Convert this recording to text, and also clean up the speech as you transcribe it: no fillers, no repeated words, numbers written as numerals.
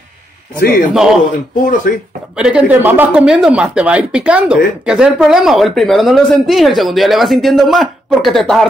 Sí, en puro, sí. Pero es que entre más vas comiendo, más te va a ir picando. ¿Sí? Que ese es el problema. O el primero no lo sentís, el segundo ya le vas sintiendo más porque te estás